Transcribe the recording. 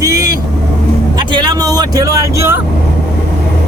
આ ઠેલામાં હું ઠેલો આલજો.